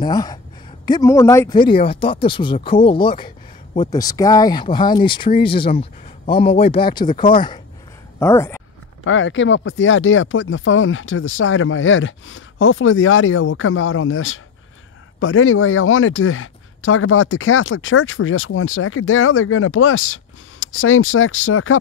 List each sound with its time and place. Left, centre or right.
0.0 s speech: centre
9.0 s speech: left